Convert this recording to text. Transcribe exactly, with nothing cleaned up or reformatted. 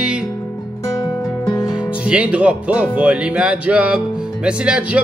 Tu viendras pas voler ma job, mais c'est la job.